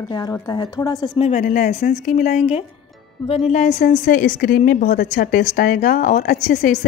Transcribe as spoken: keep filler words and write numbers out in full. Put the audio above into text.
तैयार होता है। थोड़ा सा इसमें वनीला एसेंस की मिलाएंगे। वनीला एसेंस से इस क्रीम में बहुत अच्छा टेस्ट आएगा और अच्छे से इसे।